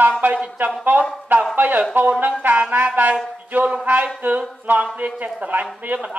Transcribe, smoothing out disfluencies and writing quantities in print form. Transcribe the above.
ដើម្បីចិញ្ចឹមកូន ដើម្បីឲ្យកូននឹងកាលណាដែលយល់ហើយ គឺនាំគ្នាចេះស្រឡាញ់គ្នាមិន។